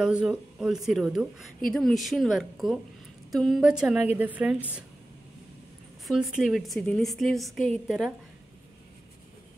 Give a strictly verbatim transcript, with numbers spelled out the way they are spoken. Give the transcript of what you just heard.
Blouse ಹೊಲಿಸಿರೋದು. ಇದು machine work, ತುಂಬ ಚೆನ್ನಾಗಿದೆ friends. Full sleeve ಇಡ್ಸಿದ್ದೀನಿ. ಸ್ಲೀವ್ಸ್ಗೆ ಈ ಥರ.